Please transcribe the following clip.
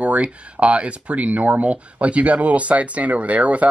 It's pretty normal. Like you've got a little side stand over there without